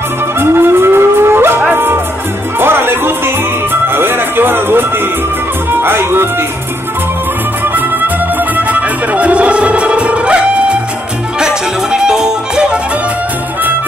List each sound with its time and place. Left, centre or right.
0.4 s a sound: right
1.7 s music: right
8.5 s music: right